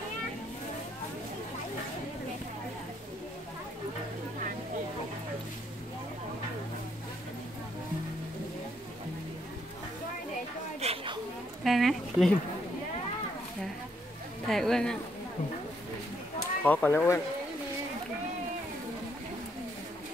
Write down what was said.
ได้ไหม จริง ถ่ายอ้วนอ่ะ ขอก่อนนะอ้วน